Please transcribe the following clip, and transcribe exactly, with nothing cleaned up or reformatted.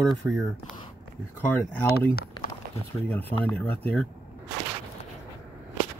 Order for your, your card at Aldi. That's where you're gonna find it right there.